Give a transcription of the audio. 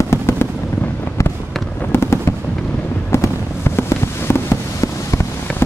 (no speech)